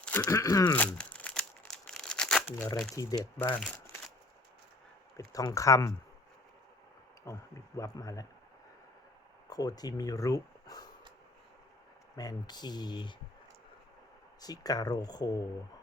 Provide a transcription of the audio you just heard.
มีอะไรทีเด็ดบ้าง เป็ดทองคำ อ๋อบิบวับมาแล้ว โคทิมิรุ แมนคี ชิการโรโค